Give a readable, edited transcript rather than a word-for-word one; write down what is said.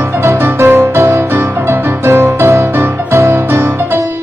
(no speech)